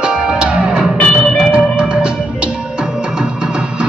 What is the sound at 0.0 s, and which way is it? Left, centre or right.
Music, right.